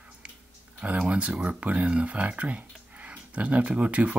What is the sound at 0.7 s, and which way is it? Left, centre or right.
Speech, right.